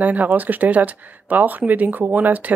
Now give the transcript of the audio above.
Herausgestellt hat, brauchten wir den Corona-Test.